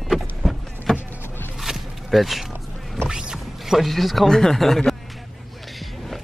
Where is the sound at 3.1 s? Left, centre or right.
Centre.